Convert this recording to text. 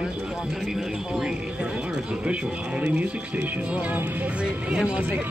Walk through the whole 99.3, event. Brevard's official holiday music station. Then we'll take.